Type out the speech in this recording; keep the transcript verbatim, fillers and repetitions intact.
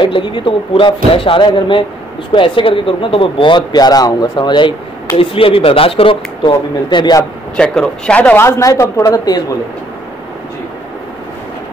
लगी हुई तो वो पूरा फ्लैश आ रहा है। अगर मैं इसको ऐसे करके करूँगा तो वो बहुत प्यारा आऊँगा, समझ आई? तो इसलिए अभी बर्दाश्त करो। तो अभी मिलते हैं, अभी आप चेक करो, शायद आवाज़ ना आए तो आप थोड़ा सा तेज़ बोले। जी।